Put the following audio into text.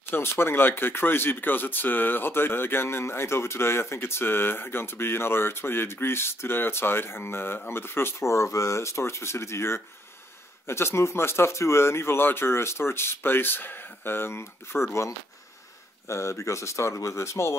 So I'm sweating like crazy because it's a hot day again in Eindhoven today. I think it's going to be another 28 degrees today outside, and I'm at the first floor of a storage facility here. I just moved my stuff to an even larger storage space, the third one, because I started with a small one.